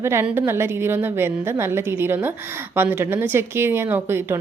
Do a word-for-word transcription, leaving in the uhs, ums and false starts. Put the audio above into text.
അപ്പോൾ രണ്ടും നല്ല രീതിയിലൊന്ന് വെന്ത് നല്ല രീതിയിലൊന്ന് വന്നിട്ടുണ്ട്. ഒന്ന് ചെക്ക് ചെയ്ത് ഞാൻ നോക്കിയിട്ടുണ്ട്.